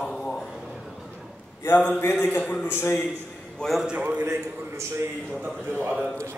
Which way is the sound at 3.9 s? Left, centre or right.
Right.